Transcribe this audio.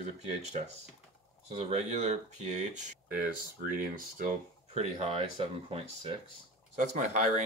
The pH test. So the regular pH is reading still pretty high, 7.6. So that's my high range.